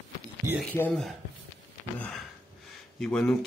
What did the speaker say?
Y aquí anda la iguanuki.